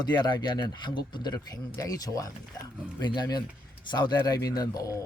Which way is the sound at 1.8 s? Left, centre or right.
Left.